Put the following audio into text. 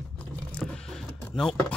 Nope.